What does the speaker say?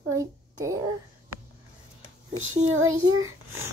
Right there. You see it right here?